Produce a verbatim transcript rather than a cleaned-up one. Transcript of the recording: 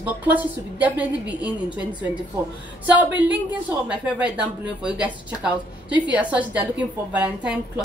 But clutches will be definitely be in in twenty twenty-four. So I'll be linking some of my favorite down below for you guys to check out. So if you are such that looking for Valentine clutches.